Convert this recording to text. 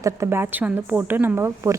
அடுத்தடுத்த பேட்ச் வந்து போட்டு நம்ம பொரிச்சு.